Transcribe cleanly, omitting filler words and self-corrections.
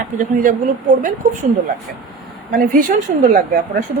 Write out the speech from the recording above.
আপনি যখন হিজাবগুলো পরবেন খুব সুন্দর লাগবে, মানে ভীষণ সুন্দর লাগবে আপনারা শুধু।